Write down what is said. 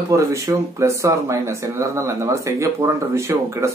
போற விஷயம் plus R minus என்ன இருந்தாலும் இந்த மாதிரி செய்ய போறன்ற விஷயம் உங்ககிட்ட.